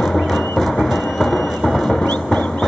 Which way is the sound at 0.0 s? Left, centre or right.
Centre.